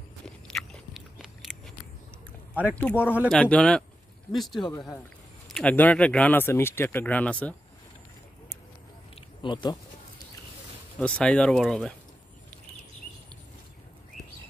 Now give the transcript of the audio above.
আর একটু বড় হলে এক ধরনের মিষ্টি হবে। হ্যাঁ, এক ধরনের একটা ঘ্রাণ আছে, মিষ্টি একটা ঘ্রাণ আছে মূলত। সাইজ আরো বড় হবে।